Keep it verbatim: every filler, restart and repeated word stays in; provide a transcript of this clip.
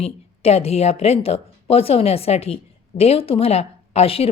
त्या ध्येयापर्यंत पोहोचवण्यासाठी देव तुम्हाला आशीर्वाद.